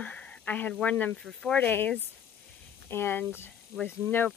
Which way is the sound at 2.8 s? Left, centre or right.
Left.